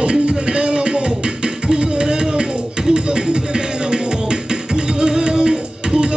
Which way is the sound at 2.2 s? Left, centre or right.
Right.